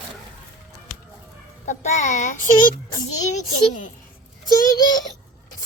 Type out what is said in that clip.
Papa. Sweet. Jeevika.